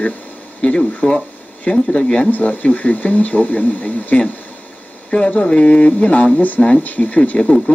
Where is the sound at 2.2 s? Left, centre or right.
Left.